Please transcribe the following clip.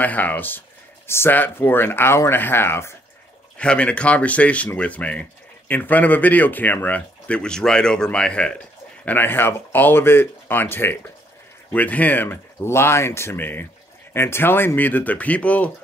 My house, sat for an hour and a half having a conversation with me in front of a video camera that was right over my head. And I have all of it on tape with him lying to me and telling me that the people